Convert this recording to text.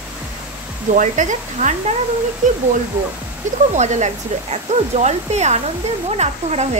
জলটা যা ঠান্ডা না তোমাকে কি বলবো, কিন্তু খুব মজা লাগছিল। এত জল পেয়ে আনন্দের মন আত্মহারা হয়ে।